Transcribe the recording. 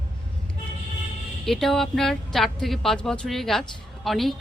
এটাও আপনার 4 থেকে 5 বছরের গাছ, অনেক।